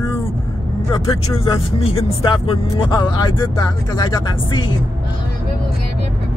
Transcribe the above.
Drew pictures of me and staff going, well, I did that because I got that scene. Well, remember, we gotta be appropriate.